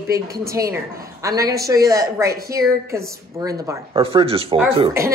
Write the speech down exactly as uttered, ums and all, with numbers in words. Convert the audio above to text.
Big container. I'm not gonna show you that right here because we're in the barn. Our fridge is full Our, too.